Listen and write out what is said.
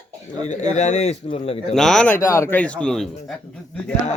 ইরানি স্কুলের নাকি? না, না, এটা আরকাই স্কুল হইব।